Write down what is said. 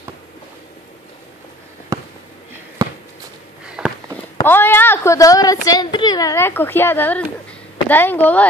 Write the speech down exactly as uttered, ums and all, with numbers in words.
On jako dobro centrira, rekoh ja dobro dajem golove.